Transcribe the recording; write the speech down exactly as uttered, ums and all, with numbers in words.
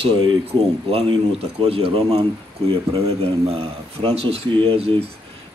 Je i Kum Planinu, takođe roman koji je preveden na francuski jezik.